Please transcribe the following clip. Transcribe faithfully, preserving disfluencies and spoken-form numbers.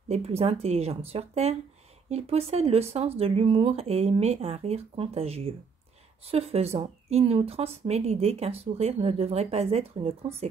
les plus intelligentes sur Terre, il possède le sens de l'humour et émet un rire contagieux. Ce faisant, il nous transmet l'idée qu'un sourire ne devrait pas être une conséquence.